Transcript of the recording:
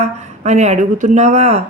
అని అడుగుతున్నావా?